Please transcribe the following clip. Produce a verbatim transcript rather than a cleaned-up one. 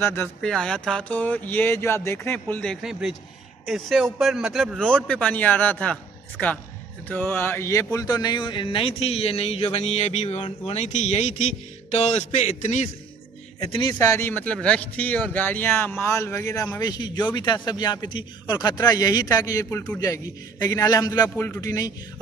दस पे आया था तो ये जो आप देख रहे हैं पुल देख रहे हैं ब्रिज, इससे ऊपर मतलब रोड पे पानी आ रहा था इसका। तो ये पुल तो नहीं नहीं थी, ये नहीं जो बनी है अभी वो नहीं थी, यही थी। तो उस पर इतनी इतनी सारी मतलब रश थी और गाड़ियाँ, माल वगैरह, मवेशी जो भी था सब यहाँ पे थी और ख़तरा यही था कि ये पुल टूट जाएगी, लेकिन अल्हम्दुलिल्लाह पुल टूटी नहीं।